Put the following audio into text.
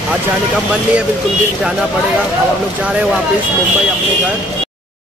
आज जाने का मन नहीं है बिल्कुल भी, जाना पड़ेगा। अब हम लोग जा रहे हैं वापस मुंबई अपने घर।